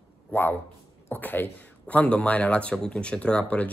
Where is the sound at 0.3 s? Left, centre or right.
Left.